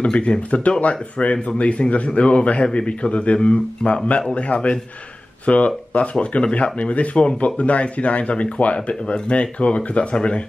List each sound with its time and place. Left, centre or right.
0.0 s speech: left